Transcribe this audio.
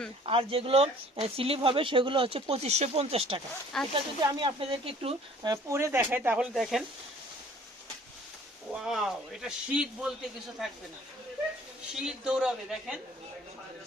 আর যেগুলো স্লিভ হবে সেগুলো হচ্ছে 2550 টাকা। এটা যদি আমি আপনাদেরকে একটু পরে দেখাই তাহলে দেখেন, ওয়াও, এটা শীত বলতে কিছু থাকবে না, শীত দৌড়াবে। দেখেন।